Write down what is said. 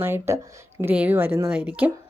നന്നായിട്ട് ഗ്രേവി വരുന്നതായിരിക്കും.